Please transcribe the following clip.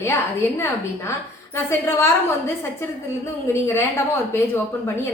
இல்லையா? அது என்ன அப்படின்னா, நான் சென்ற வாரம் வந்து சச்சரித்திலிருந்து நீங்கள் ரேண்டமாக ஒரு பேஜ் ஓப்பன் பண்ணி.